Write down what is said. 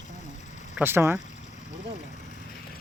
కష్టమా?